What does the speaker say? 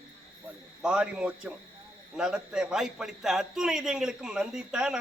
பாரி மோட்சம் நடத்த வாய்ப்பளித்த அத்துணை இதயங்களுக்கும் நன்றி தான்.